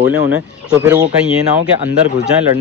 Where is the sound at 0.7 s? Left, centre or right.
Centre.